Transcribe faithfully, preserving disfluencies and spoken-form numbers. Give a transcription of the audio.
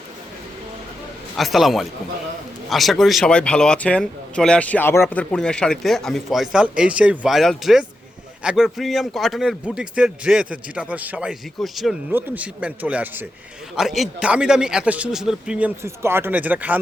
আসসালামু আলাইকুম, আশা করি সবাই ভালো আছেন। চলে আসছি আবার আপনাদের পূর্ণিমার শাড়িতে। আমি ফয়সাল। এই সেই ভাইরাল ড্রেস, একবার প্রিমিয়াম কটনের বুটিক্সের ড্রেস, যেটা আপনার সবাই রিকোয়েস্ট ছিল, নতুন শিপমেন্ট চলে আসছে। আর এই দামি দামি এত সুন্দর সুন্দর প্রিমিয়াম সুইস কটনের যেটা খান।